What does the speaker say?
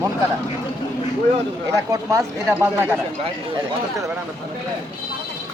মন কাটা, এটা কট মাছ, এটা বাজনা কাটা।